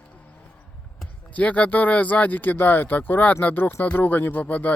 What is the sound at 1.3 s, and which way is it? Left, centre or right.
Speech, left.